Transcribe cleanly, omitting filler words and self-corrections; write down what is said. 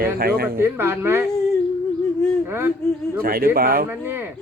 ใครให้ ดูปฏินบานไหมฮะดู ใช่หรือเปล่า ปฏินบานมันนี่